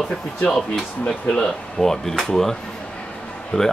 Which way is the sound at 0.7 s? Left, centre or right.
Centre.